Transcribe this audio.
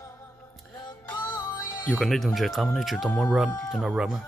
Yus kom nej tus ntses qab mas nej tsum tau muab rub, cov no rub.